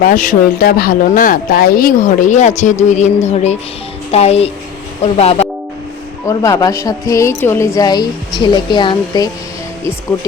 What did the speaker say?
শরীরটা ভালো না, তাই ঘরেই আছে 2 দিন ধরে। তাই ওর বাবার সাথেই চলে যাই ছেলেকে আনতে স্কুটি।